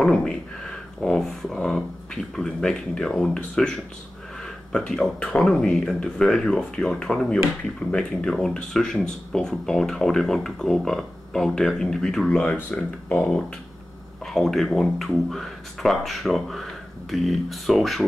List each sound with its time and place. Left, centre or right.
0.0 s speech: centre
12.5 s speech: centre
14.2 s speech: centre